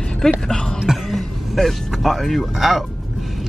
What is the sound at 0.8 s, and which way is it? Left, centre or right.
Cough, centre.